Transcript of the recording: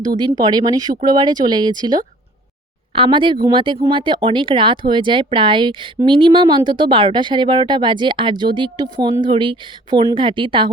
দুদিন পরে মানে শুক্রবারে চলে গেছিলো। আমাদের ঘুমাতে ঘুমাতে অনেক রাত হয়ে যায়, প্রায় মিনিমাম অন্তত 12টা 12:30 বাজে। আর যদি একটু ফোন ধরি, ফোন ঘাঁটি, তাহলে।